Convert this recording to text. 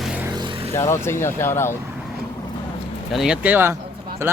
Shout out sa inyo, shout out. Yan, ingat kayo ah.